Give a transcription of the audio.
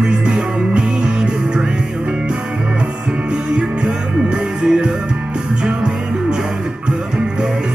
We all need to drown. So fill your cup and raise it up. Jump in and join the club and float.